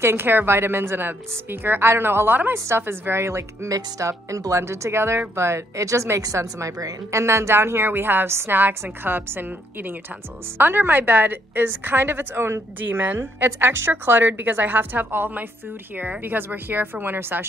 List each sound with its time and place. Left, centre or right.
0.0 s speech: right
2.5 s a woman's voice: right